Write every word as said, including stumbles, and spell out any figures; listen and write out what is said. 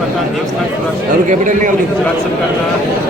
દેવસ્થાન trust તારું capital નહીં આવતું. ગુજરાત સરકારના.